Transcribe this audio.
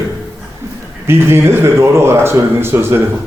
Bildiğiniz ve doğru olarak söylediğiniz sözleri.